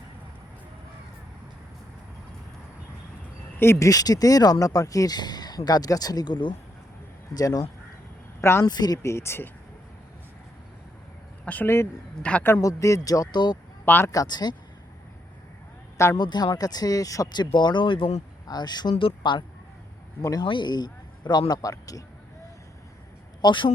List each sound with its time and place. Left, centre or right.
3.6 s speech: left
3.8 s speech: left
7.3 s speech: left
8.4 s speech: left
8.6 s speech: left
9.0 s speech: left
11.4 s a man's voice: left
12.6 s speech: left
13.8 s speech: left
14.1 s speech: left
16.1 s speech: left
17.3 s speech: left
20.2 s speech: left
23.4 s speech: left